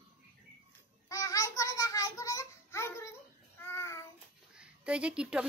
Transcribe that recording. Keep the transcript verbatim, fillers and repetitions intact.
High করে দে, high করে দে, high করে দে। তো এই যে কিট্টু।